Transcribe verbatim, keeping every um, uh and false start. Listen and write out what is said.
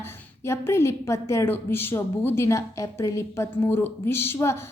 April ಇಪ್ಪತ್ತೆರಡು ವಿಶ್ವ ಭೂ ದಿನ. ಏಪ್ರಿಲ್ ಇಪ್ಪತ್ತ್ಮೂರು ವಿಶ್ವ.